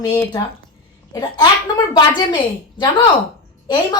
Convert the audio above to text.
মেয়েটা, এটা এক নম্বর বাজে মেয়ে, জানো? এই।